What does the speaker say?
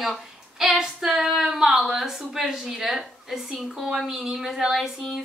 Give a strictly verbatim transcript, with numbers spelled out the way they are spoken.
Esta mala super gira, assim com a Minnie, mas ela é assim.